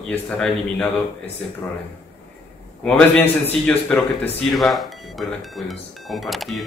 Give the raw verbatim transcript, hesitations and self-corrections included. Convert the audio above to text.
Y estará eliminado ese problema. Como ves, bien sencillo, espero que te sirva. Recuerda que puedes compartir.